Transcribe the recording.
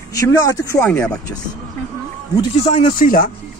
Şimdi artık şu aynaya bakacağız. Bu dikiz aynasıyla.